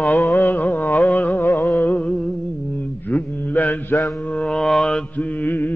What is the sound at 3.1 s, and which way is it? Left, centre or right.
Mantra, left.